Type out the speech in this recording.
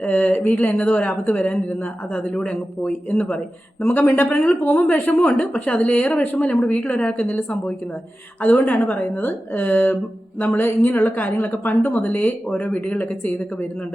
വീട്ടിൽ എന്നതോ ഒരാപത്ത് വരാനിരുന്ന അത് അതിലൂടെ അങ്ങ് പോയി എന്ന് പറയും. നമുക്ക് ആ മിണ്ടാപ്രാണികൾ പോകുമ്പോൾ വിഷമമുണ്ട്, പക്ഷെ അതിലേറെ വിഷമമല്ലേ നമ്മുടെ വീട്ടിലൊരാൾക്ക് എന്തെങ്കിലും സംഭവിക്കുന്നത്. അതുകൊണ്ടാണ് പറയുന്നത്, നമ്മൾ ഇങ്ങനെയുള്ള കാര്യങ്ങളൊക്കെ പണ്ട് മുതലേ ഓരോ വീടുകളിലൊക്കെ ചെയ്തൊക്കെ വരുന്നുണ്ട്.